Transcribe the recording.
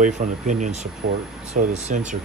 Away from the pinion support so the sensor.